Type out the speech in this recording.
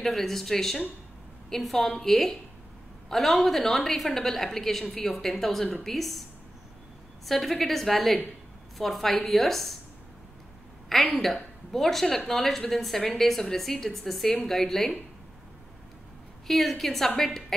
Of registration in Form A along with a non-refundable application fee of 10,000 rupees. Certificate is valid for 5 years and board shall acknowledge within 7 days of receipt. It's the same guideline. He can submit.